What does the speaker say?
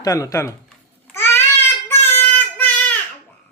টানো টানো।